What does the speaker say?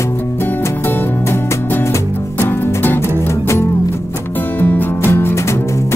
(no speech)